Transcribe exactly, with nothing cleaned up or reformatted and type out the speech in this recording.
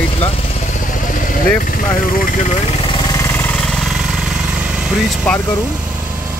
राईटला, लेफ्टला हे road गेलो आहे bridge पार करून.